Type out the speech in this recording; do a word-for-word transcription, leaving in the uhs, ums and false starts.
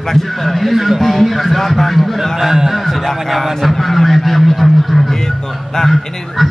Fleksibel, mau ke selatan, mau ke barat, Senyaman-nyamannya. Gitu. Nah, ini.